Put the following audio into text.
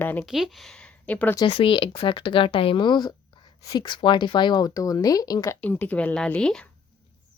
ఇప్పుడు వచ్చేసి ఎగ్జాక్ట్గా టైము 6:45 అవుతూ ఉంది. ఇంకా ఇంటికి వెళ్ళాలి.